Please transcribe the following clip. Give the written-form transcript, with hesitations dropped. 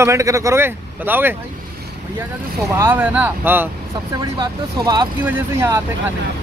Comment करोगे, बताओगे? भैया का जो स्वभाव है ना, हाँ। सबसे बड़ी बात तो स्वभाव की वजह से यहाँ आते खाने।